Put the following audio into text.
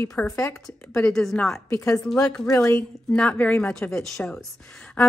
Perfect, but it does not, because look, really not very much of it shows.